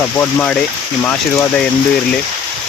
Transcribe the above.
Support ಮಾಡಿ, ನಿಮ್ಮ ಆಶೀರ್ವಾದ ಎಂದೂ ಇರಲಿ.